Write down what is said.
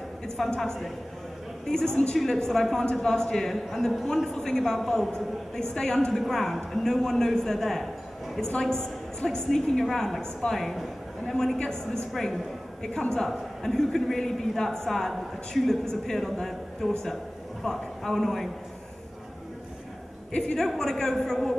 It's fantastic. These are some tulips that I planted last year, and the wonderful thing about bulbs is that they stay under the ground and no one knows they're there. It's like sneaking around, like spying. And then when it gets to the spring, it comes up, and who can really be that sad that a tulip has appeared on their doorstep? Fuck, how annoying. If you don't want to go for a walk